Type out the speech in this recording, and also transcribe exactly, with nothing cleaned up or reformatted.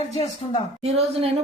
చేసుకుందాం. ఈ రోజు నేను.